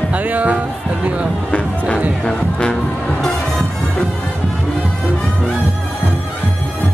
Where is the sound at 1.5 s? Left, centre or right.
Centre.